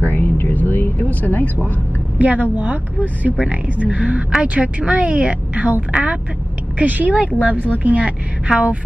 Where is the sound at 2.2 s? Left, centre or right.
Right.